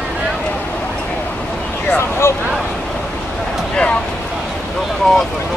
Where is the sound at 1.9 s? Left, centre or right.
Left.